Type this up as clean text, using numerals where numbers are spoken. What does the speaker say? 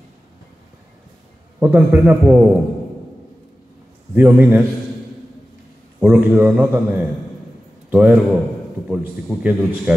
Όταν πριν από 2 μήνες ολοκληρωνόταν το έργο του Πολιτιστικού Κέντρου της